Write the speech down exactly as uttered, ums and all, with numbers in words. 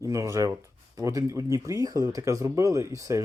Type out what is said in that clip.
Ну, вже от один, одні приїхали, таке зробили і все.